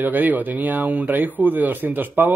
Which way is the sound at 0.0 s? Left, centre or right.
Right.